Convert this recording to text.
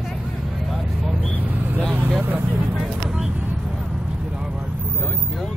Não, quebra.